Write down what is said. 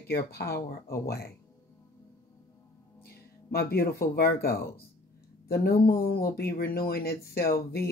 Your power away. My beautiful Virgos, the new moon will be renewing itself via